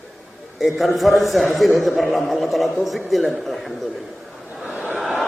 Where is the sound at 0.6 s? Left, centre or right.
Centre.